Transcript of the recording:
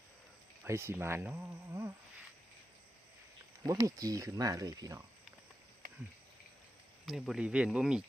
ไผสิมาเนาะ บ่มีจีขึ้นมาเลยพี่น้อง ในบริเวณบ่มี